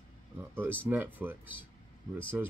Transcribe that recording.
It's Netflix, but it says